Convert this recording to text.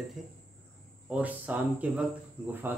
थे और शाम के वक्त गुफा।